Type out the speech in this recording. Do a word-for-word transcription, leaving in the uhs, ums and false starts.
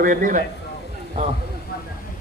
เวณนี้แหละ เอา